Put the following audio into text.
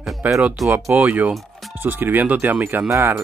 Espero tu apoyo suscribiéndote a mi canal,